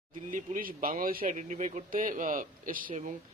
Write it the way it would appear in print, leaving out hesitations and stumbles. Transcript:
Delhi police বাংলাদেশে identify করতে এসছে এবং।